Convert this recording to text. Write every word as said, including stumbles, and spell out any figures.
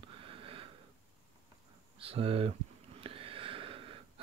So.